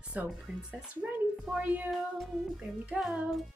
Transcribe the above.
So Princess Renny for you. There we go.